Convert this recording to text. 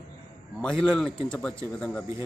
మహిళల్ని కించపరిచే విధంగా బిహేవ్.